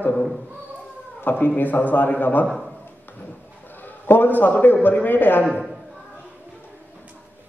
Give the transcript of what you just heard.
අපි මේ සංසාරේ ගමන් කොහොමද සතුටේ උපරිමයට යන්නේ?